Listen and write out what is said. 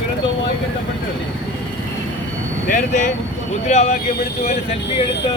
ദുരന്തവുമായി ബന്ധപ്പെട്ട് നേരത്തെ മുദ്രാവാക്യം വിളിച്ചുപോലെ സെൽഫി എടുത്ത്.